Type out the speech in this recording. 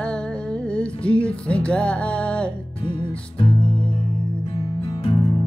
Do you think I can stand?